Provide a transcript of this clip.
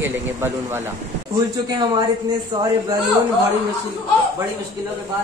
खेलेंगे बलून वाला। भूल चुके हैं हमारे इतने सारे बलून बड़ी मुश्किलों के बाद।